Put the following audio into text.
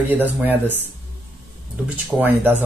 Maioria das moedas do Bitcoin e das